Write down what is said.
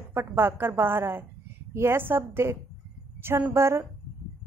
झटपट भागकर बाहर आए। यह सब देख क्षण भर।